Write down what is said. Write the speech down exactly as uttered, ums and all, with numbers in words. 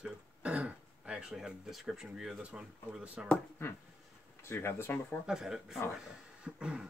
Too. I actually had a description view of this one over the summer. Hmm. So you've had this one before? I've had it before. Oh, okay.